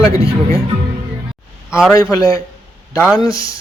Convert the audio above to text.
লাগে দেখিবকে। আৰু এইফালে ডান্স।